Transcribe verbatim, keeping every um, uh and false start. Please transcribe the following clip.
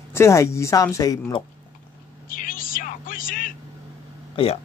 即係二三四五六。哎呀！